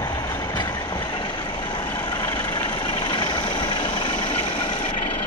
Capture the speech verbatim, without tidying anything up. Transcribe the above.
(no speech)